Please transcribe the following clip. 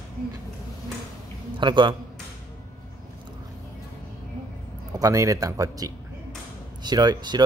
はるくん。お金入れたんこっち。白い。